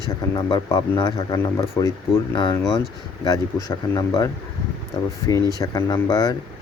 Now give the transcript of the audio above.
শাখার নাম্বার, পাবনা শাখার নাম্বার, ফরিদপুর, নারায়ণগঞ্জ, গাজীপুর শাখার নাম্বার, তারপর ফেনী শাখার নাম্বার।